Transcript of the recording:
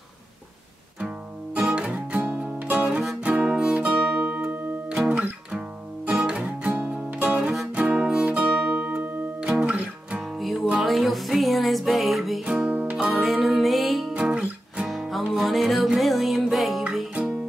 You all in your feelings, baby, all into me. I'm one in a million, baby.